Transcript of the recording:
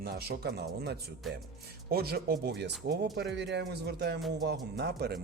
Нашого каналу на цю тему. Отже, обов'язково перевіряємо і звертаємо увагу на перемогу.